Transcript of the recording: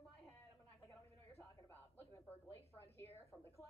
My head, I'm gonna act like I don't even know what you're talking about. Looking at Burke Lakefront here from the clouds.